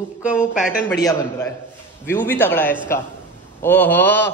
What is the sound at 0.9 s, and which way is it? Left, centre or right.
A man's voice, centre.